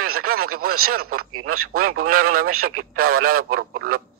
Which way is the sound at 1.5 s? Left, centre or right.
Right.